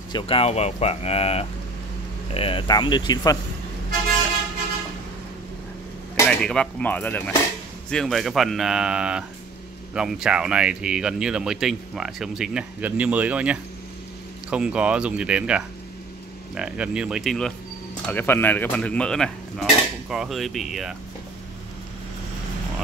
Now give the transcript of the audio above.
Chiều cao vào khoảng 8 đến 9 phân. Cái này thì các bác mở ra được này. Riêng về cái phần lòng chảo này thì gần như là mới tinh, mạ chống dính này, gần như mới các bác nhé. Không có dùng gì đến cả. Đấy, gần như mới tinh luôn. Ở cái phần này là cái phần hứng mỡ này, nó cũng có hơi bị.